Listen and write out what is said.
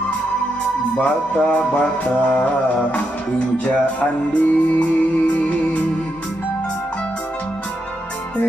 Bata-bata inja Andi.